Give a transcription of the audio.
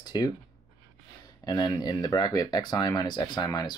2. And then in the bracket we have xi minus xi minus